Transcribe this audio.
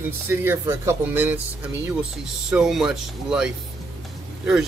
Even sit here for a couple minutes, I mean, you will see so much life. There is